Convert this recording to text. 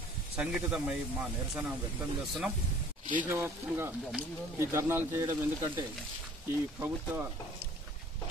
సంఘటితమై మా నిరసన వ్యక్తం చేస్తున్నాం. దేశవ్యాప్తంగా ఈ ధర్నాలు చేయడం ఎందుకంటే ఈ ప్రభుత్వ.